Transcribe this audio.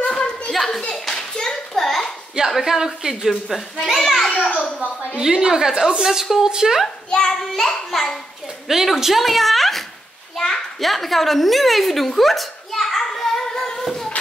Nog een beetje jumpen. Ja, we gaan nog een keer jumpen. Maar Junior ook nog. Junior gaat ook naar schooltje. Ja, met mijn jumpen. Wil je nog gel in je haar? Ja. Ja, dan gaan we dat nu even doen, goed? Ja, en we moeten...